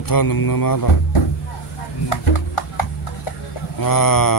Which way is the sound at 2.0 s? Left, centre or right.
Left.